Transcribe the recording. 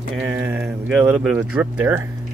And we got a little bit of a drip there.